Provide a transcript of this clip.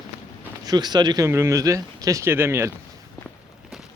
Şu kısacık ömrümüzde keşke demeyelim.